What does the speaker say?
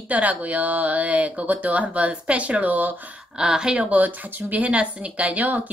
있더라고요. 예, 그것도 한번 special로 하려고 다 준비해놨으니까요.